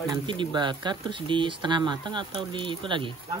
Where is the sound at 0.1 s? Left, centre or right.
Centre.